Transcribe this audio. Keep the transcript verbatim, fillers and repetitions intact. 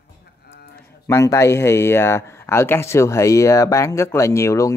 Măng tây thì ở các siêu thị bán rất là nhiều luôn.